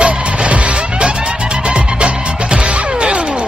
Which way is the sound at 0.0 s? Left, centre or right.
Right.